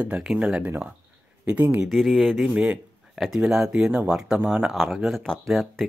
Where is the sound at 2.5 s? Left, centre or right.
Centre.